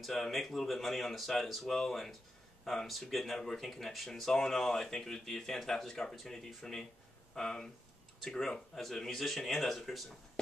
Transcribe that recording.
Make a little bit of money on the side as well, and some good networking connections. All in all, I think it would be a fantastic opportunity for me to grow as a musician and as a person.